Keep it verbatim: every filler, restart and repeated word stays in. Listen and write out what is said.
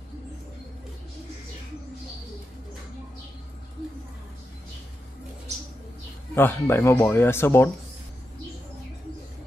Rồi, bảy màu bội số bốn.